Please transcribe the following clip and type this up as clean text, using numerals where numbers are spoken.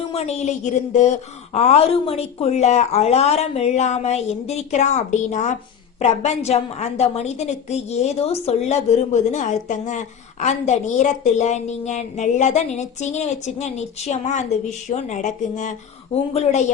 மணியில இருந்து 6 மணிக்குள்ள அலாரம் இல்லாம எந்திரிக்கிறான் அப்படின்னா பிரபஞ்சம் அந்த மனிதனுக்கு ஏதோ சொல்ல விரும்புதுன்னு அர்த்தங்க. அந்த நேரத்தில் நீங்கள் நல்லதாக நினைச்சீங்கன்னு வச்சுக்கோங்க, நிச்சயமாக அந்த விஷயம் நடக்குங்க. உங்களுடைய